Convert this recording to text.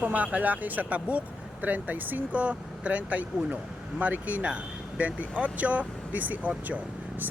Po mga kalaki sa Tabuk, 35-31. Marikina, 28-18.